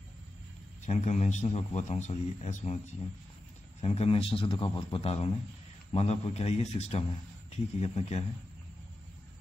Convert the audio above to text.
Sign convention आपको बताऊँ, sorry S होना चाहिए। साइन कन्वेंशन से देखो बता रहा हूँ मैं। मान लो आपको क्या है, ये सिस्टम है, ठीक है, ये अपना क्या है?